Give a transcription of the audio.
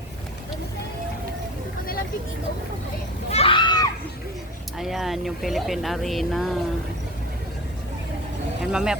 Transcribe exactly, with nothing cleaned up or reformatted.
Ayan, yung Philippine Arena. And mamaya.